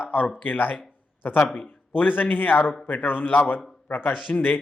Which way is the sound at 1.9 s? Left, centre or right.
Left.